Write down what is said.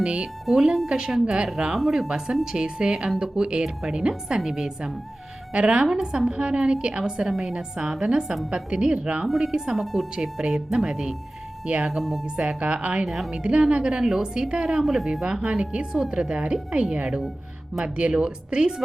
కూలంకషంగా రాముడి వశం చేసేందుకు ఏర్పడిన సన్నివేశం. రావణ సంహారానికి అవసరమైన సాధన సంపత్తిని రాముడికి సమకూర్చే ప్రయత్నం అది. యాగం ముగిశాక ఆయన మిథిలా నగరంలో సీతారాముల వివాహానికి సూత్రధారి అయ్యాడు. మధ్యలో స్త్రీ